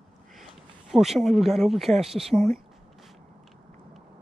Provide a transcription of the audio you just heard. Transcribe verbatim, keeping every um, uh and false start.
Fortunately, we got overcast this morning.